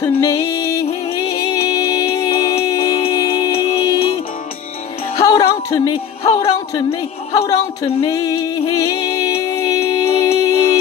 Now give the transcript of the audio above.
To me. Hold on to me, hold on to me, hold on to me.